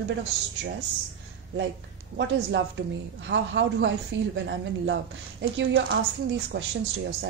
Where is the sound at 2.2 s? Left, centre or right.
Right.